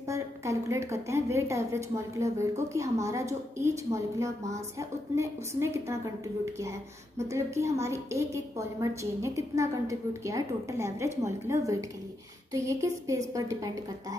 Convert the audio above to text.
पर कैलकुलेट करते हैं weight average molecular weight को कि हमारा जो each molecular mass है उसने कितना कंट्रीब्यूट किया है, मतलब कि हमारी एक एक पॉलीमर चेन ने कितना कंट्रीब्यूट किया है total average molecular weight के लिए। तो ये किस बेस पर डिपेंड करता है?